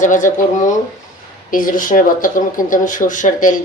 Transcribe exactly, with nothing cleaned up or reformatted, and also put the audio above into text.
ভাজা করবো, পেঁয়াজ রসুনের ভর্তা করবো, কিন্তু আমি সরষের তেল।